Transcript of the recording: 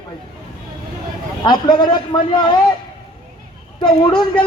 आपल्याकडे एक म्हणी आहे, ते उडून गेले.